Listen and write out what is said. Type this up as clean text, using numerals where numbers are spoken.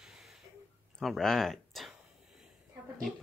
All right.